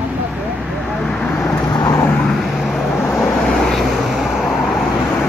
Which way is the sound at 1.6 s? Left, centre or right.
Left.